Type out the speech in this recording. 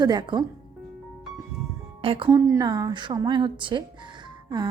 তো দেখো এখন সময় হচ্ছে।